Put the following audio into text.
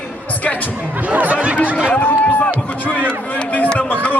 З кетчупом. Ззаді жінка, я так по запаху чую, як ви їсте макарони.